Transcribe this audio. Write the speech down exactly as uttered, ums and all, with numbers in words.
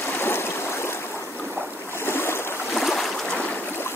(no speech)